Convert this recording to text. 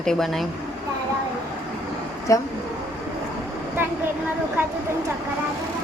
બનાવ્યું? ચમ? તને પેટમાં દુખાતું, તને ચક્કર આવતા.